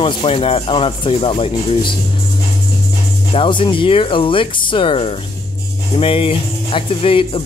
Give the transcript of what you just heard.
Everyone's playing that. I don't have to tell you about Lightning Greaves. Thousand Year Elixir. You may activate a